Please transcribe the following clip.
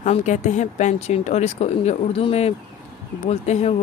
हम कहते हैं पेंचेंट और इसको उर्दू में बोलते हैं।